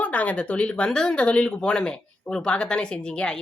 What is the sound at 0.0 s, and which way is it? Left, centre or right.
Speech, left.